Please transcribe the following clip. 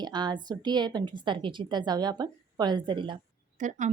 आज सुट्टी आहे 25 तारखेची, तर जाऊया आपण पळसदरीला. तर.